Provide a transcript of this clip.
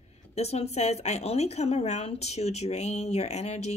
This one says, I only come around to drain your energy.